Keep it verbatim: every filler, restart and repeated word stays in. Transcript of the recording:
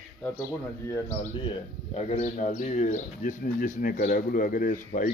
तो को ना जी, ये नाली है, अगर ये नाली जिसने जिसने करा को अगर ये सफाई।